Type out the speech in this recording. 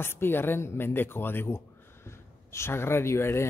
7. mendekoa dugu. Sagrarioa ere.